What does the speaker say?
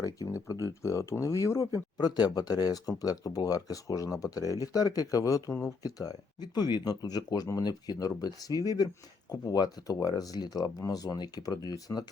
Які вони продають, виготовлені в Європі. Проте батарея з комплекту болгарки схожа на батарею ліхтарика, яка виготовлена в Китаї. Відповідно, тут же кожному необхідно робити свій вибір, купувати товари з Lidl або Amazon, які продаються на